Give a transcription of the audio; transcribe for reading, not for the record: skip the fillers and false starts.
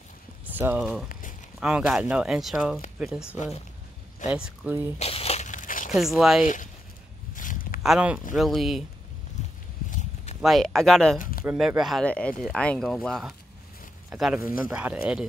So I don't got no intro for this one, basically. Cause like I don't really like, I gotta remember how to edit. I ain't gonna lie. I gotta remember how to edit.